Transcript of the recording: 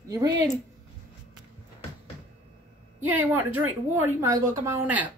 You ready? You ain't want to drink the water. You might as well come on out.